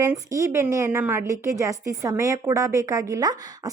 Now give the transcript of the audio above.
Friends, ಈ ಬೆಣ್ಣೆಯನ್ನು ಮಾಡಲಿಕ್ಕೆ ಜಾಸ್ತಿ ಸಮಯ ಕೂಡ ಬೇಕಾಗಿಲ್ಲ.